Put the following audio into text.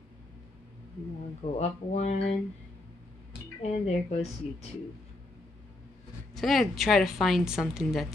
I'll go up one, and there goes YouTube. So I'm going to try to find something that's